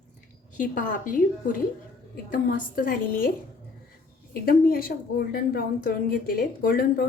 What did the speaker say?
ही पहा, आपली पुरी एकदम मस्त झालेली आहे. एकदम मी अशा गोल्डन ब्राऊन तळून घेतलेले आहेत. Golden brown.